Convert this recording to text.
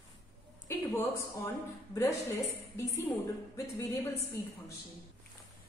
It works on brushless DC motor with variable speed function.